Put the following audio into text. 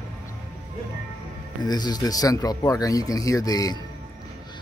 And this is the Central Park, and you can hear the